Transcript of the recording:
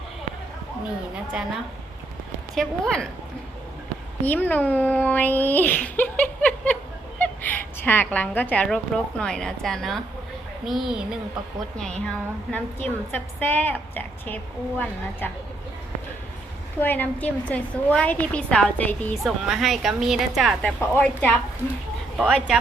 นี่นะจ๊ะเนาะ เชฟอ้วน ยิ้มหน่อย ฉากหลังก็จะรกๆหน่อยนะจ๊ะเนาะ นี่นึ่งปลากดใหญ่เฮา น้ำจิ้มแซ่บๆ จากเชฟอ้วนนะจ๊ะ ถ้วยน้ำจิ้มสวยๆ ที่พี่สาวใจดีส่งมาให้ก็มีนะจ๊ะ แต่ป้าอ้อยจับ